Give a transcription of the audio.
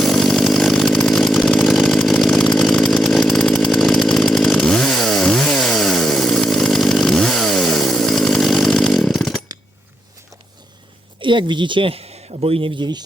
I jak widzicie, albo i nie widzieliście,